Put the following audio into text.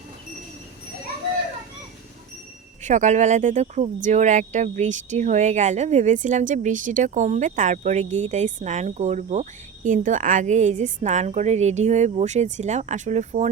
সকালবেলাতে তো খুব জোর একটা বৃষ্টি হয়ে গেল। ভেবেছিলাম যে বৃষ্টিটা কমবে তারপরে গিয়েই তাই স্নান করব, কিন্তু আগে এই যে স্নান করে রেডি হয়ে বসেছিলাম, আসলে ফোন।